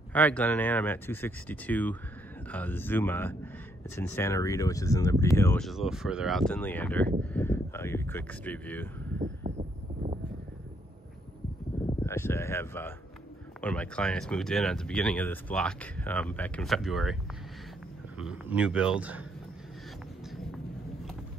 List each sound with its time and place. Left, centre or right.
0.1 s speech: centre
9.2 s a sound: centre
12.0 s speech: centre
18.2 s speech: centre